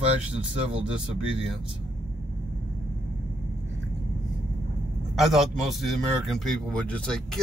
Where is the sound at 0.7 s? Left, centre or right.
Centre.